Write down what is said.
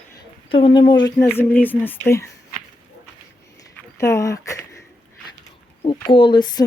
То вони можуть на землі знести. Так, у колесо.